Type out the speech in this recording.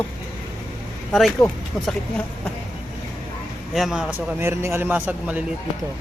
Aray ko, masakit nga. Ayan mga kasuke, meron ding alimasag maliliit dito.